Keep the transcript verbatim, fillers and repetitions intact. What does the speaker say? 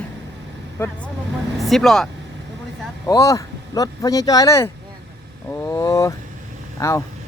รถ สิบล้อ โอ้รถพญายจอยเลย โอ้ เอา